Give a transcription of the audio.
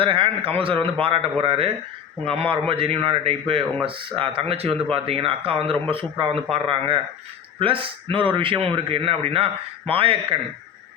Hand Kamal sir வந்து பாராட்ட போகிறாரு. உங்கள் அம்மா ரொம்ப ஜென்யூனான டைப்பு, உங்கள் தங்கச்சி வந்து பார்த்தீங்கன்னா அக்கா வந்து ரொம்ப சூப்பராக வந்து பாடுறாங்க. ப்ளஸ் இன்னொரு ஒரு விஷயமும் இருக்குது. என்ன அப்படின்னா மாயக்கண்.